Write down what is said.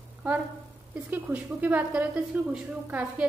और इसकी खुशबू की बात करें तो इसकी खुशबू काफ़ी